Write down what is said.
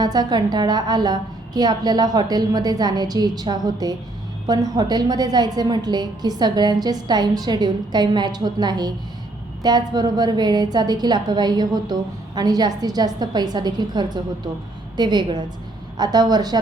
कंटाळा आला की आपल्याला हॉटेलमध्ये जाण्याची इच्छा होते. पण हॉटेलमध्ये जायचे म्हटले की सगळ्यांचेच टाईम शेड्यूल काही मॅच होत नाही. त्याचबरोबर वेळेचा देखील अपव्यय होतो आणि जास्तीत जास्त पैसा देखील खर्च होतो, ते वेगळंच. आता वर्षात.